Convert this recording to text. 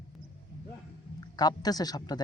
কাঁপতেছে সাপটা।